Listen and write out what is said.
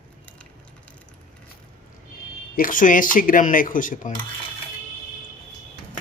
180 ગ્રામ નાખ્યું છે પાણી.